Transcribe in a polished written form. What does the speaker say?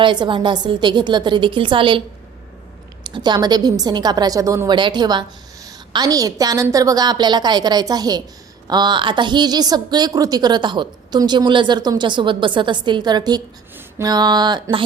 भांडं असेल ते घेतलं तरी देखील चालेल. त्यामध्ये भीमसेनी कापराच्या 2 वड्या ठेवा आणि त्यानंतर बघा आपल्याला काय करायचं आहे. आता ही जी सगळी कृती करत आहोत, तुमची मुलं जर तुमच्यासोबत बसत असतील तर ठीक, नाही.